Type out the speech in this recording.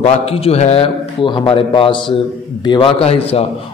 बाकी जो है वो हमारे पास बेवा का हिस्सा।